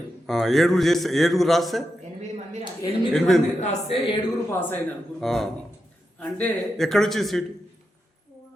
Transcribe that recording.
ఏడుగురు చేస్తే, ఏడుగురు రాస్తే? 8 మంది రాస్తే 7 పాస్ అయినారు. అంటే ఎక్కడొచ్చింది సీటు?